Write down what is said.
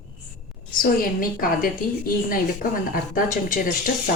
So ಎಣ್ಣೆ ಕಾದೈತಿ. ಈಗ ನಾ ಇದಕ್ಕೆ ಒಂದು ಅರ್ಧ ಚಮಚದಷ್ಟು.